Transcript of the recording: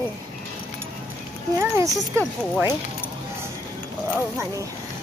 Yeah, this is good boy. Oh, honey.